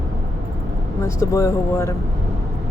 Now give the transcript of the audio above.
Ми з тобою говоримо.